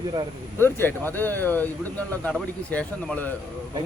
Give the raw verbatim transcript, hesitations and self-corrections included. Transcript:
തീർച്ചയായിട്ടും അത് ഇവിടുന്നുള്ള നടപടിക്ക് ശേഷം നമ്മൾ.